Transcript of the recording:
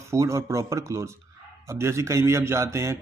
Food और proper clothes. अब जैसे कहीं भी आप जाते हैं।